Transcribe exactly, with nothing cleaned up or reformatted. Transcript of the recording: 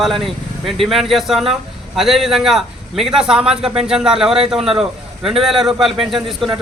మేము డిమాండ్ చేస్తున్నాం. అదేవిధంగా మిగతా సామాజిక పెన్షన్దారులు ఎవరైతే ఉన్నారో రెండు వేల రూపాయలు పెన్షన్ తీసుకున్నటువంటి.